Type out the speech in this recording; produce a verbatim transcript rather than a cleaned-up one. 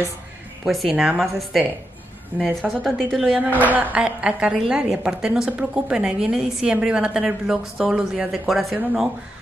Pues sí, nada más este, me desfaso tantito y luego ya me vuelvo a, a carrilar. Y aparte no se preocupen, ahí viene diciembre y van a tener vlogs todos los días, decoración o no.